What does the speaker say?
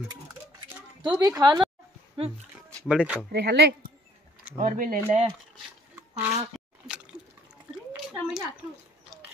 तू भी खा ना। Balik to. Re hale. और भी ले ले। हाँ।